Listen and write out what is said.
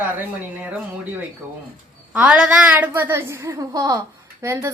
அரை மணி நேரம் மூடி வைக்கவும். அவ்வளோதான், அடுப்பத்தை வச்சு போ. வெந்த.